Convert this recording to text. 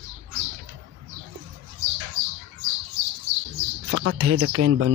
فقط هذا كان.